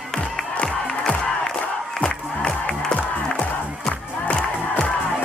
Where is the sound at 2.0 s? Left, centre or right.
Centre.